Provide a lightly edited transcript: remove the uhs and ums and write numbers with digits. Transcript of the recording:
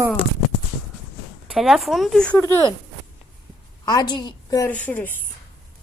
Telefonu düşürdün. Hadi görüşürüz.